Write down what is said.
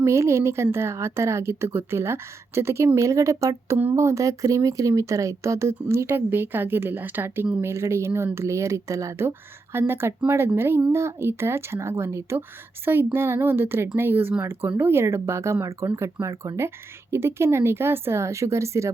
ಮೇಲೆ ಏನಕ್ಕಂತ ಆ ಥರ ಆಗಿತ್ತು ಗೊತ್ತಿಲ್ಲ. ಜೊತೆಗೆ ಮೇಲ್ಗಡೆ ಪಾರ್ಟ್ ತುಂಬ ಒಂಥರ ಕ್ರೀಮಿ ಕ್ರೀಮಿ ಥರ ಇತ್ತು, ಅದು ನೀಟಾಗಿ ಬೇಕಾಗಿರಲಿಲ್ಲ. ಸ್ಟಾರ್ಟಿಂಗ್ ಮೇಲ್ಗಡೆ ಏನೋ ಒಂದು ಲೇಯರ್ ಇತ್ತಲ್ಲ ಅದು, ಅದನ್ನ ಕಟ್ ಮಾಡಿದ್ಮೇಲೆ ಇನ್ನೂ ಈ ಥರ ಚೆನ್ನಾಗಿ ಬಂದಿತ್ತು. ಸೊ ಇದನ್ನ ನಾನು ಒಂದು ಥ್ರೆಡ್ನ ಯೂಸ್ ಮಾಡಿಕೊಂಡು ಎರಡು ಭಾಗ ಮಾಡ್ಕೊಂಡು ಕಟ್ ಮಾಡಿಕೊಂಡೆ. ಇದಕ್ಕೆ ನಾನೀಗ ಶುಗರ್ ಸಿರಪ್.